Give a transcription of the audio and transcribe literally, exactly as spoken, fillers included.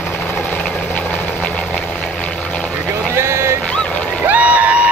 Here go the eggs.